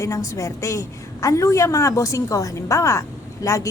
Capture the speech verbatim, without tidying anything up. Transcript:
Ng swerte. Ang luya, mga bossing ko, halimbawa, lagi